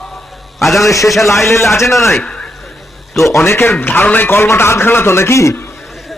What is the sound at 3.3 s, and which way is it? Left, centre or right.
A man's voice, left.